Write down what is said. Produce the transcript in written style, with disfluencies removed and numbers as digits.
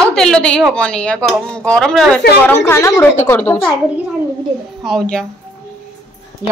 ଆଉ ତେଲ ଦେଇ ହବନି ଗରମରେ, ଏତେ ଗରମ ଖାନା, ମୁଁ ରୁଟି କରିଦଉଛି। ହଉ ଯା।